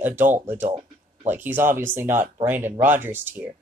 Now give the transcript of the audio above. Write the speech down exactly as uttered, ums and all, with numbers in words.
Adult adult. Like, he's obviously not Brandon Rogers tier.